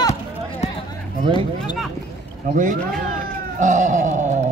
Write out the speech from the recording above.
Number 8. Number 8. Oh.